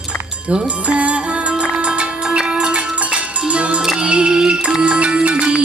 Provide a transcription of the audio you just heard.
土佐は良い国。